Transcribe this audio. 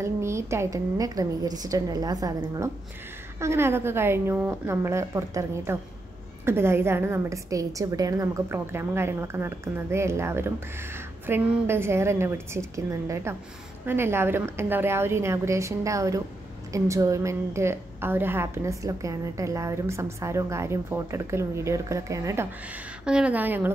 നല്ല നീറ്റായിട്ട് തന്നെ ക്രമീകരിച്ചിട്ടുണ്ട് എല്ലാ സാധനങ്ങളും. അങ്ങനെ അതൊക്കെ കഴിഞ്ഞു, നമ്മൾ പുറത്തിറങ്ങി കേട്ടോ. അപ്പോൾ ഇതാണ് നമ്മുടെ സ്റ്റേജ്. ഇവിടെയാണ് നമുക്ക് പ്രോഗ്രാമും കാര്യങ്ങളൊക്കെ നടക്കുന്നത്. എല്ലാവരും ഫ്രണ്ട് ചെയർ തന്നെ പിടിച്ചിരിക്കുന്നുണ്ട് കേട്ടോ. അങ്ങനെ എല്ലാവരും എന്താ പറയുക, ആ ഒരു ഇനാഗുറേഷന്റെ ആ ഒരു എൻജോയ്മെൻറ്റ്, ആ ഒരു ഹാപ്പിനെസ്സിലൊക്കെയാണ് കേട്ടോ. എല്ലാവരും സംസാരവും കാര്യവും ഫോട്ടോ എടുക്കലും വീഡിയോ എടുക്കലൊക്കെയാണ് കേട്ടോ. അങ്ങനെ അതാ ഞങ്ങൾ.